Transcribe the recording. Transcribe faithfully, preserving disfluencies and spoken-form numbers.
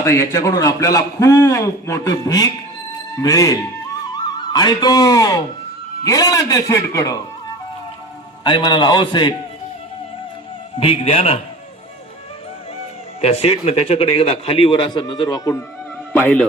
आता याच्याकडून आपल्याला खूप मोठं भीक मिळेल. आणि तो गेला ना त्या सेठकडं आणि म्हणाला, "ओ सेठ, भीक द्या ना." त्या सेठनं त्याच्याकडे एकदा खालीवर असं नजर वाकून पाहिलं.